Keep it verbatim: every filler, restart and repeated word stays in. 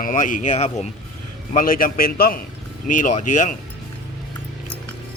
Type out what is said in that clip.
ออกมาอีกเนี่ยครับผม มันเลยจำเป็นต้องมีหลอดเยื้อง